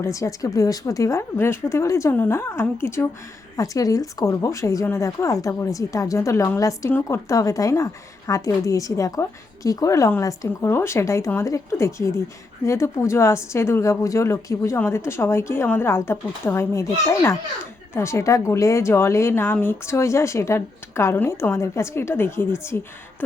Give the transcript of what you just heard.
পরেছি। আজকে বৃহস্পতিবার, বৃহস্পতিবারের জন্য না আমি কিছু আজকে রিলস করব, সেই জন্য দেখো আলতা পরেছি। তার জন্য তো লং লাস্টিংও করতে হবে, তাই না? হাতেও দিয়েছি, দেখো কী করে লং লাস্টিং করবো সেটাই তোমাদের একটু দেখিয়ে দিই। যেহেতু পুজো আসছে, দুর্গা পুজো, লক্ষ্মী পুজো, আমাদের তো সবাইকেই আমাদের আলতা পরতে হয় মেয়েদের, তাই না? তা সেটা গলে জলে না মিক্সড হয়ে যায় সেটার কারণেই তোমাদের কাছে এটা দেখিয়ে দিচ্ছি। তো।